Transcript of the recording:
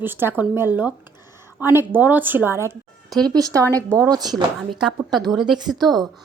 পিসটা এখন মেললো, অনেক বড় ছিল। আর এক থ্রি পিসটা অনেক বড় ছিল, আমি কাপড়টা ধরে দেখছি তো।